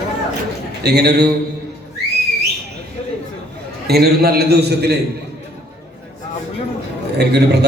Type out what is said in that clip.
ഇങ്ങനൊരു നല്ല ദിവസത്തില് എനിക്കൊരു പ്രധാന.